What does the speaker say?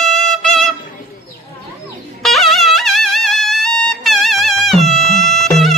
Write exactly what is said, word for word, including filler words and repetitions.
(no speech)